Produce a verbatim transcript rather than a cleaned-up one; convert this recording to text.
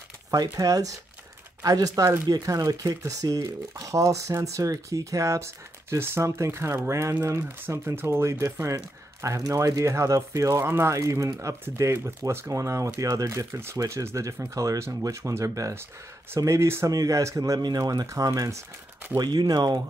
fight pads. I just thought it'd be a kind of a kick to see Hall sensor keycaps, just something kind of random, something totally different. I have no idea how they'll feel. I'm not even up to date with what's going on with the other different switches, the different colors, and which ones are best. So maybe some of you guys can let me know in the comments what you know.